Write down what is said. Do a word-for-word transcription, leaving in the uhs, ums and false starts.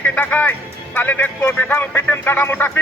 তাকাই, তাহলে দেখবো বেতন কাঠামোটা।